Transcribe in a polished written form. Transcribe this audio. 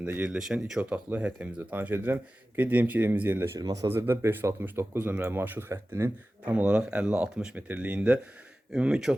Yerləşən iki otaqlı həyət evimizə tanış edirəm. Qeyd edim ki, evimiz yerləşir Masazırda 569 nömrə marşrut xəttinin tam olaraq 50-60 metrliyində. Ümumi iki.